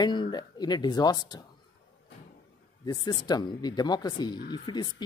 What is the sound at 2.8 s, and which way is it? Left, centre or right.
Speech, centre.